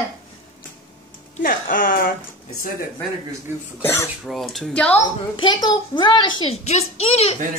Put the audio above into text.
Nuh-uh. It said that vinegar is good for cholesterol too. Don't pickle radishes. Just eat it.